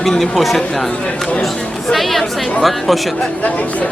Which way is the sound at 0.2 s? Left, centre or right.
Centre.